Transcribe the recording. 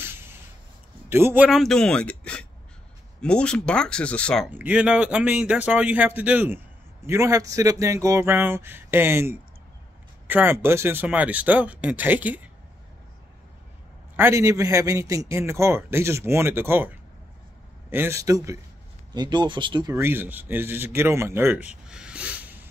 Do what I'm doing. Move some boxes or something. You know, I mean, that's all you have to do. You don't have to sit up there and go around and try and bust in somebody's stuff and take it. I didn't even have anything in the car. They just wanted the car. And it's stupid. They do it for stupid reasons. It just get on my nerves.